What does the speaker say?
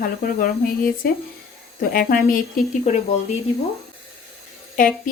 ভালো করে গরম হয়ে গিয়েছে। তো এখন আমি একটি একটি করে বল দিয়ে দিব। এক।